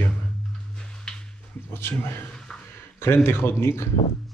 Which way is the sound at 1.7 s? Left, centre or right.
Left.